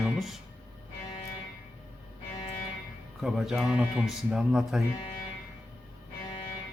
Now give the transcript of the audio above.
Kabaca anatomisini de anlatayım.